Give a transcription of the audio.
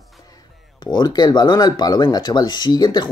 Porque el balón al palo. Venga, chaval, siguiente jugada.